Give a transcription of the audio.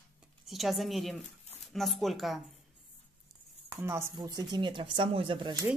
Сейчас замерим, насколько у нас будет сантиметров само изображение.